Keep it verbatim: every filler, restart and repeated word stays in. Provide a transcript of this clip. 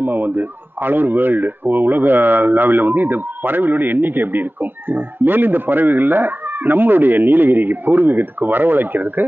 நம்ம வந்து all over world, உலக அளவில் வந்து இந்த பறவைகளோட எண்ணிக்கை எப்படி இருக்கும், மேலும் இந்த பறவைகளில் நம்மளுடைய நீலகிரிக்கு பூர்வீகத்துக்கு வரவழைக்கிறதுக்கு.